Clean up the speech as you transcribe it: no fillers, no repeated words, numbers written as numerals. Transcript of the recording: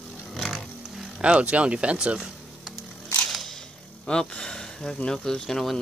Oh, it's going defensive. Well, I have no clue who's gonna win.